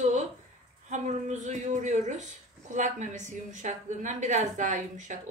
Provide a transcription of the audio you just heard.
Hamurumuzu yoğuruyoruz. Kulak memesi yumuşaklığından biraz daha yumuşak.